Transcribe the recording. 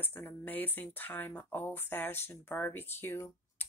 It's an amazing time of old-fashioned barbecue.